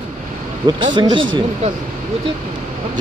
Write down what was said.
Өткізсеңдерші деймін. Қазір өтеді.